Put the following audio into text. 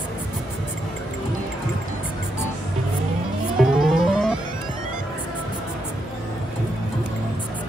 (no speech)